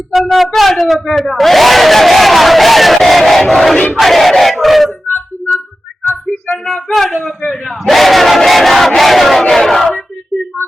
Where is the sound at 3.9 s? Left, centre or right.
Centre.